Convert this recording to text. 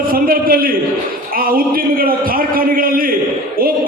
ಸಂದರ್ಭದಲ್ಲಿ ಆ ಉದ್ಯಮಿಗಳ ಕಾರ್ಖಾನೆಗಳಲ್ಲಿ.